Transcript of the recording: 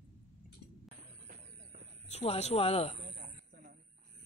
出来，出来了！